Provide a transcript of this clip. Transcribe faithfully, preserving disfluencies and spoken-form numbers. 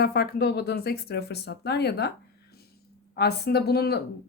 Farkında olmadığınız ekstra fırsatlar ya da aslında bunun.